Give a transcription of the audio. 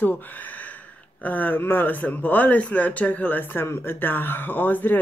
Malo sam bolesna, čekala sam da ozdravim.